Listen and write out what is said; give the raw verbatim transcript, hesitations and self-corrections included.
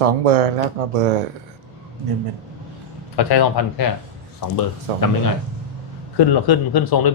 สองเบอร์แล้วก็เบอร์ นี่มัน เขาใช้ทองพันแค่สองเบอร์ สอง จำไม่ง่าย ขึ้นขึ้นขึ้นทรงด้วย